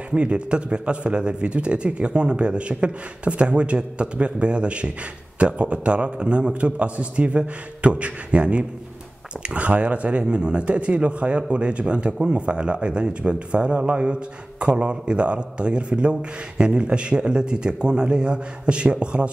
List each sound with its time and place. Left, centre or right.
0.1 s a man's voice: right